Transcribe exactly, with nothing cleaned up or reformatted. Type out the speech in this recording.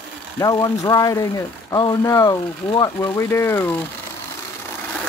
No one's riding it. Oh no, what will we do?